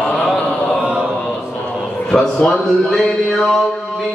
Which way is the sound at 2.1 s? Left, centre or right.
Centre.